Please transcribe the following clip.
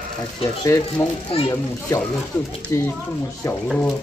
Hais tias peb Hmoob pheej yuav mus xyaum luag txuj ci, pheej mus xyaum luag.